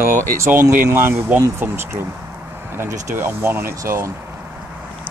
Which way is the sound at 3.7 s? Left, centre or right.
Right.